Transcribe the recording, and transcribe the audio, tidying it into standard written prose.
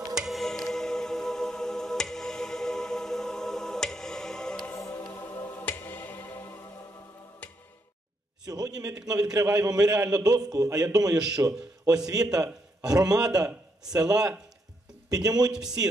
Сьогодні ми таки відкриваємо меморіальну доску, а я думаю, що освіта, громада села піднімуть всі.